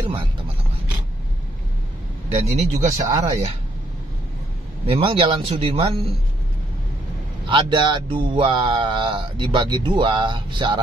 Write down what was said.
Sudirman, teman-teman. Dan ini juga searah ya. Memang Jalan Sudirman ada dua, dibagi dua, searah.